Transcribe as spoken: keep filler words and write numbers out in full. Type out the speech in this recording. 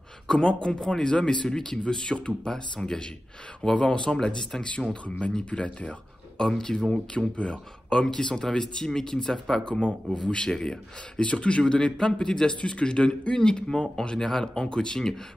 Comment comprendre les hommes et celui qui ne veut surtout pas s'engager? On va voir ensemble la distinction entre manipulateurs, hommes qui vont, qui ont peur, hommes qui sont investis mais qui ne savent pas comment vous chérir. Et surtout, je vais vous donner plein de petites astuces que je donne uniquement en général en coaching.